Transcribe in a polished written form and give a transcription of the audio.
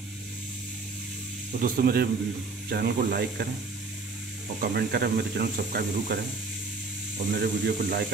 तो दोस्तों मेरे चैनल को लाइक करें और कमेंट करें, मेरे चैनल को सब्सक्राइब जरूर करें और मेरे वीडियो को लाइक।